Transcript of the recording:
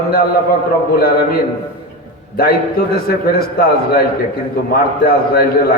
আল্লাহ পাক রব্বুল আলামিন দায়িত্ব দিয়েছে ফেরেশতা আজরাইলকে, কিন্তু মারতে আজরাইলকে।